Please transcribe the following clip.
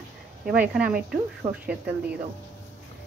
এবার এখানে আমি একটু সর্ষের তেল দিয়ে দেবো।